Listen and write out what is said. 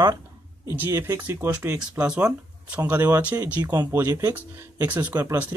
G f x equals to x plus 1 সংখ্যা দেওয়া আছে, g compose f x x square plus 3।